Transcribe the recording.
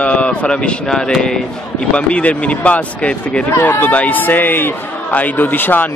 Far avvicinare i bambini del mini basket, che ricordo dai 6 ai 12 anni.